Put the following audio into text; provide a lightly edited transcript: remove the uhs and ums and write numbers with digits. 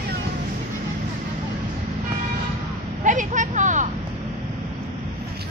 皮皮快跑！